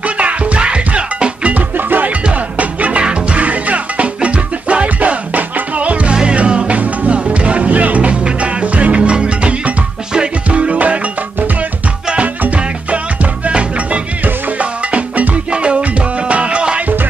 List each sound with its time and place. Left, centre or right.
0.0 s music: right
1.5 s music: right
3.0 s music: right
3.3 s music: right
12.1 s music: right